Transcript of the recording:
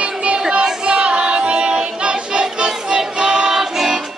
Mila Gabi, nasce.